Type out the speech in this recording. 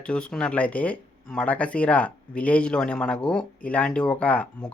చూసుకున్నట్లయితే మడకశిర విలేజ్లోనే మనకు ఇలాంటి ఒక ముఖ.